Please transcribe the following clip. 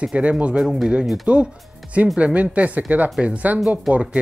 Si queremos ver un video en YouTube, simplemente se queda pensando porque